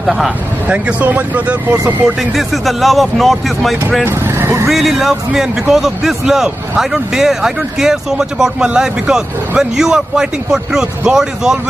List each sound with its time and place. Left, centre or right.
0.0 s speech: centre
0.7 s speech: right
2.0 s a man's voice: centre
4.0 s speech: right
4.6 s a man's voice: centre